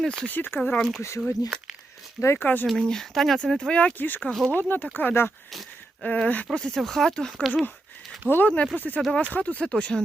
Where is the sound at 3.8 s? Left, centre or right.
Left.